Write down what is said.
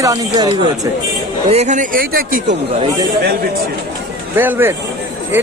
Running পেয়ারই রয়েছে। তো এখানে এইটা কি কবুতর? এইটা ভেলভেট।